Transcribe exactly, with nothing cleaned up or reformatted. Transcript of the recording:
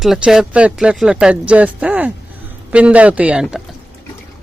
ఇట్లా చేత్తో ఇట్లా ఇట్లా టచ్ చేస్తే పిందవుతాయి అంట.